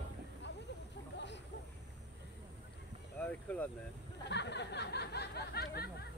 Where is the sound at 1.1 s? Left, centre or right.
Left.